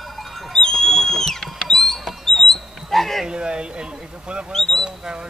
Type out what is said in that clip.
¿Puedo?